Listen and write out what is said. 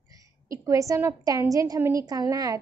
Equation of tangent हमें निकालना है।